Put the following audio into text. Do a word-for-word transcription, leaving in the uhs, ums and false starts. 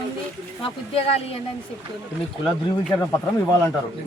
ఉంది, మాకు ఉద్యోగాలు ఇవ్వండి అని చెప్పాను. మీ కుల ధృవీకరణ పత్రం ఇవ్వాలంటారు.